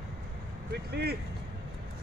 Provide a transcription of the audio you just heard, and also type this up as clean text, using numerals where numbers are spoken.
Quickly.